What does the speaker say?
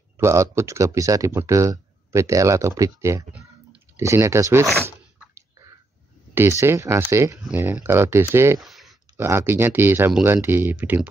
Dua output juga bisa di mode BTL atau bridge ya. Di sini ada switch DC AC ya. Kalau DC akinya disambungkan di feeding.